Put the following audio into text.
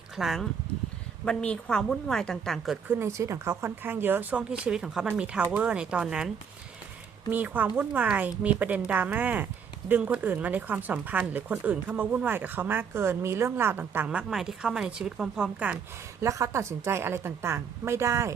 ครั้ง มันมีความวุ่นวายต่างๆ เกิดขึ้นในชีวิตของเขาค่อนข้างเยอะ ช่วงที่ชีวิตของเขามันมีTower ในตอนนั้น มีความวุ่นวาย มีประเด็นดราม่า ดึงคนอื่นมาในความสัมพันธ์ หรือคนอื่นเข้ามาวุ่นวายกับเขามากเกิน มีเรื่องราวต่างๆ มากมายที่เข้ามาในชีวิตพร้อม ๆ กัน และเขาตัดสินใจอะไรต่างๆ ไม่ได้